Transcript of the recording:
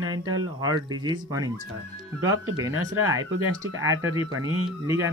Heart disease भनिन्छ। Duct Venus र हाइपोग्यास्ट्रिक artery पनि।